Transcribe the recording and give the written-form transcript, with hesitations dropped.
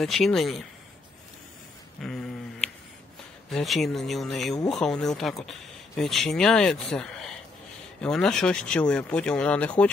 Зачинені. Зачинені у неї вуха, вони отак от відчиняються. І вона щось чує, потім вона не хоче.